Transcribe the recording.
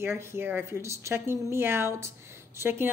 You're here. If you're just checking me out, checking